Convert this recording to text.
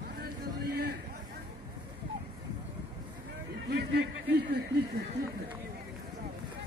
चल रही है। Please.